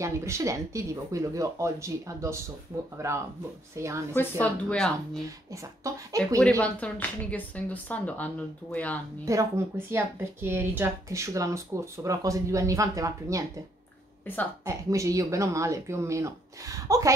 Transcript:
Anni precedenti, tipo quello che ho oggi addosso, boh, avrà 6 anni. 7 anni, Questo ha 2 anni. Esatto. E eppure i pantaloncini che sto indossando hanno 2 anni. Però comunque sia, perché eri già cresciuta l'anno scorso, però cose di 2 anni fa non te va più niente. Esatto. Invece io bene o male, più o meno. Ok.